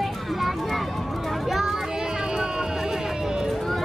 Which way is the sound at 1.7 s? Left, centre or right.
Centre.